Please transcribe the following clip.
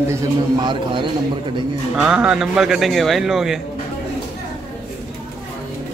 में मार खा रहे, नंबर कटेंगे। हाँ हाँ, नंबर कटेंगे भाई इन लोगों के।